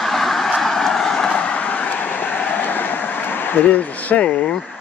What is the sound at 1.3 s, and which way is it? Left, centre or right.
Train, left.